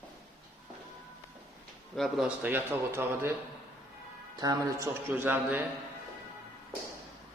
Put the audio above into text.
Və burası da yataq otağıdır. Təmiri çox gözəldir.